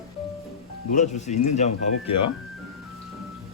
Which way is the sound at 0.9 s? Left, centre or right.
Centre.